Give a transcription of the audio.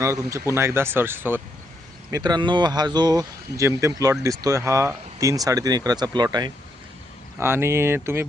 तुमचे पुन्हा एकदा सहर्ष स्वागत. मित्रांनो, हा जो जेमतेम प्लॉट दिसतोय हा 3-3.5 एकराचा प्लॉट आहे आणि तुम्ही.